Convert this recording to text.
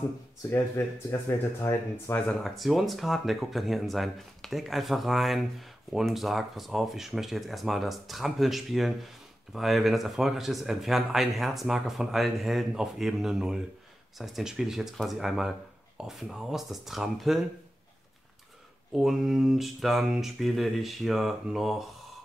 Zuerst wählt der Titan zwei seiner Aktionskarten. Der guckt dann hier in sein Deck einfach rein und sagt, pass auf, ich möchte jetzt erstmal das Trampeln spielen, weil wenn das erfolgreich ist, entfernt ein Herzmarker von allen Helden auf Ebene 0. Das heißt, den spiele ich jetzt quasi einmal offen aus, das Trampeln. Und dann spiele ich hier noch